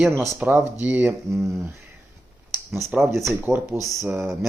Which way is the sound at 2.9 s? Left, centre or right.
Centre.